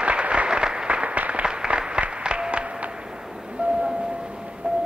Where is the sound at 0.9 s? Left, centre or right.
Right.